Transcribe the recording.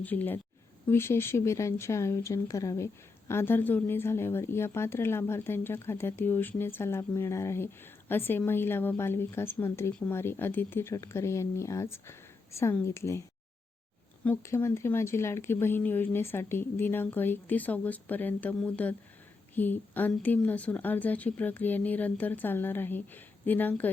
जिल्ह्यात विशेष शिबिरांचे आयोजन करावे. आधार जोडणी झाल्यावर या पात्र लाभार्थ्यांच्या खात्यात योजनेचा लाभ मिळणार आहे, असे महिला व बालविकास मंत्री कुमारी अदिती तटकरे यांनी आज सांगितले. मुख्यमंत्री माझी लाडकी बहीण योजनेसाठी दिनांक 31 ऑगस्टपर्यंत मुदत ही अंतिम नसून अर्जाची प्रक्रिया निरंतर चालणार आहे. दिनांक.